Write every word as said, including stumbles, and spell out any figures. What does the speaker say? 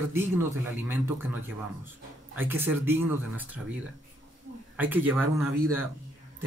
Dignos del alimento que nos llevamos. Hay que ser dignos de nuestra vida. Hay que llevar una vida.